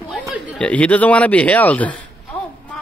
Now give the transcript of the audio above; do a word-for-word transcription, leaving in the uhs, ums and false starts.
Yeah, he doesn't want to be held.